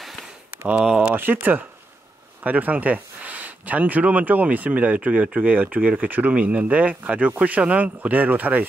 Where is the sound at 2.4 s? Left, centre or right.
Right.